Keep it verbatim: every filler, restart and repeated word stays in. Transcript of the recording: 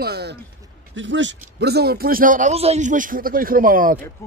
Teď půjdeš, brzo půjdeš na, na vozek, když budeš takový chromák.